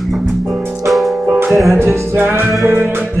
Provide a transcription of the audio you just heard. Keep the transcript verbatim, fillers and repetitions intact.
That I just turned.